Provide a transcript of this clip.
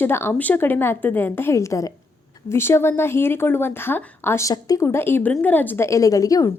ಅಂಶ ಕಡಿಮೆ ಆಗ್ತದೆ ಅಂತ ಹೇಳ್ತಾರೆ. ವಿಷವನ್ನು ಹೀರಿಕೊಳ್ಳುವಂತಹ ಆ ಶಕ್ತಿ ಕೂಡ ಈ ಭೃಂಗರಾಜದ ಎಲೆಗಳಿಗೆ ಉಂಟು.